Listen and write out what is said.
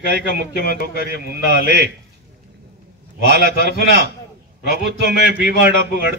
ఏకైక ముఖ్యమంత్రి సౌకర్యం ఉండాలి. వాళ్ళ తరఫున ప్రభుత్వమే బీమా డబ్బు.